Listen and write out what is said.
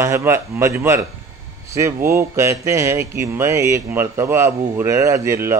मजमर से वो कहते हैं कि मैं एक मर्तबा अबू हुरैरा रज़ी अल्लाह।